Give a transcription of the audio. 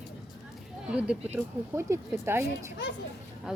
Люди потроху ходять, питають.